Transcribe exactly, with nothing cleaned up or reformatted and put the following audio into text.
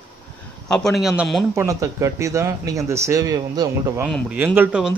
அப்போ நீங்கள் அந்த முன் பணத்தை கட்டி தான் நீங்கள் அந்த சேவையை வந்து அவங்கள்ட்ட வாங்க முடியும். எங்கள்கிட்ட வந்து.